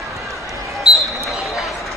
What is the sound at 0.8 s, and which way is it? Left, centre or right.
Basketball bounce, centre.